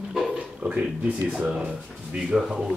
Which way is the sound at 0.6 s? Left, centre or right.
Right.